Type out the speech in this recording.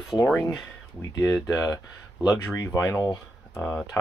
Flooring, we did luxury vinyl.